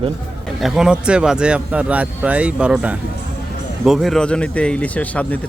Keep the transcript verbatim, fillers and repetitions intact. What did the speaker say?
এখন হচ্ছে বাজে আপনার রাত প্রায় বারোটা। গভীর রজনীতে ইলিশের স্বাদ নিতে।